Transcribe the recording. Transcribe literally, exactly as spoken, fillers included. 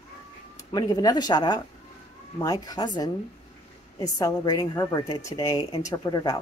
I'm gonna give another shout out. My cousin is celebrating her birthday today, Interpreter Val.